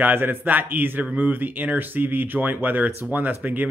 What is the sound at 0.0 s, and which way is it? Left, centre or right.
A man's voice, right.